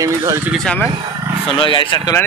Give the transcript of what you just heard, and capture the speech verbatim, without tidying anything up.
ଏମିତି ଧରିଛୁ କିଛି ଆମେ। ସୋନୁ ଭାଇ ଗାଡ଼ି ଷ୍ଟାର୍ଟ କଲାଣି।